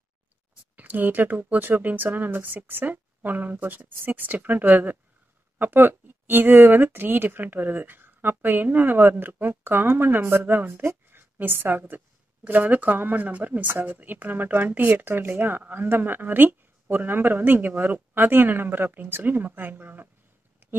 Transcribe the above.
8ல் 2 போச்சு அப்படின்னு சொன்னால் நம்மளுக்கு 6, 1 1 போச்சு, 6 டிஃப்ரெண்ட் வருது. அப்போ இது வந்து 3 டிஃப்ரெண்ட் வருது. அப்போ என்ன வந்திருக்கும்? காமன் நம்பர் தான் வந்து மிஸ் ஆகுது. இதில் வந்து common number miss ஆகுது. இப்போ நம்ம 20 எடுத்தோம் இல்லையா, அந்த மாதிரி ஒரு நம்பர் வந்து இங்கே வரும். அது என்ன நம்பர் அப்படின்னு சொல்லி நம்ம ஃபைண்ட் பண்ணணும்.